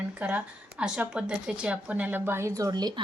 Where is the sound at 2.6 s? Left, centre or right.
Right.